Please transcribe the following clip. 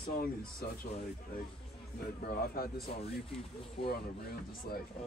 Song is such like, bro, I've had this on repeat before on a reel, just like.